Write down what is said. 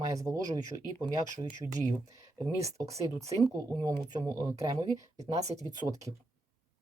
Має зволожуючу і пом'якшуючу дію. Вміст оксиду цинку у ньому, цьому кремові, 15%.